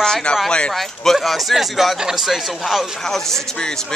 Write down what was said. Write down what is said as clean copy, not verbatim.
She's not playing. Right. But seriously though, I just want to say, so how's this experience been?